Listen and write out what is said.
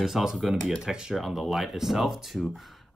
There's also going to be a texture on the light itself to